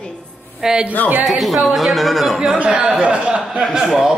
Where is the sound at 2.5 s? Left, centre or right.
Right.